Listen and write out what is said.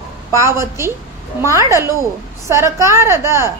ಪಾವತಿ ಮಾಡಲು ಸರ್ಕಾರದ.